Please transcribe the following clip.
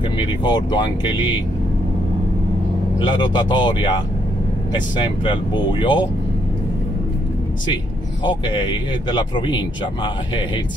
Che mi ricordo anche lì la rotatoria è sempre al buio. Sì, ok, è della provincia, ma è il